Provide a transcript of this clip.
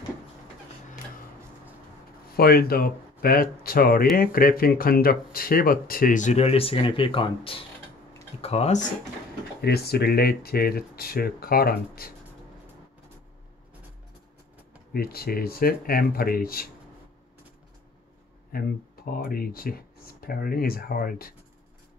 For the battery, graphene conductivity is really significant because it is related to current, which is amperage. Amperage, spelling is hard.